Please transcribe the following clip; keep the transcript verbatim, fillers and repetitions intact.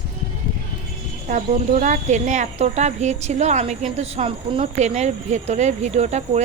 তা বন্ধুরা, ট্রেনে এতটা ভিড় ছিল, আমি কিন্তু সম্পূর্ণ ট্রেনের ভেতরের ভিডিওটা করে।